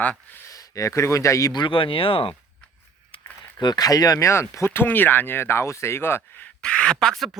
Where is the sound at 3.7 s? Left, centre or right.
Left.